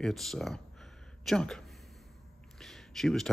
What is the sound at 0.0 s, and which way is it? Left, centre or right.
Speech, centre.